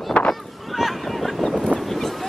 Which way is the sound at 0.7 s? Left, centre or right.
Centre.